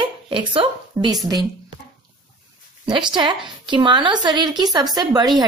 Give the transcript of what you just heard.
120 दिन। नेक्स्ट है कि मानव शरीर की सबसे बड़ी